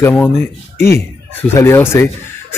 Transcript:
Camoni y sus aliados se